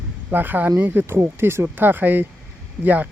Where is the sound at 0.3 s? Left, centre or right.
Right.